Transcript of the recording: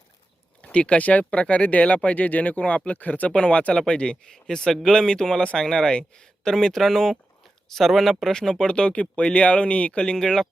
ती कशा प्रकारे द्यायला पाहिजे, जेणेकरून आपलं खर्च पण वाचायला पाहिजे, हे सगळं मी तुम्हाला सांगणार आहे. तर मित्रांनो, सर्वांना प्रश्न पडतो की पहिली आळवणी ही कलिंगडला.